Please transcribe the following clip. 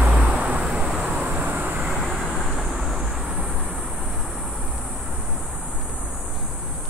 (no speech)